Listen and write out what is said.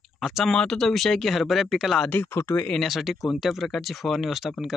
आजचा महत्त्वाचा विषय आहे की हरभरा पिकाला अधिक फुटवे येण्यासाठी कोणत्या प्रकारची फवारणी व्यवस्थापन.